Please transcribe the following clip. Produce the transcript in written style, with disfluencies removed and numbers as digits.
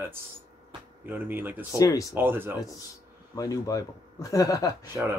That's, you know what I mean? Like this whole, Seriously, all his albums. That's my new Bible. Shout out.